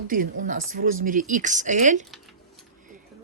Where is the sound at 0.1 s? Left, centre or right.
Right.